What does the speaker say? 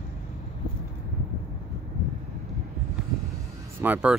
It's my personal.